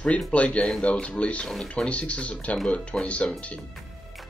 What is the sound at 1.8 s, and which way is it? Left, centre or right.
Speech, centre.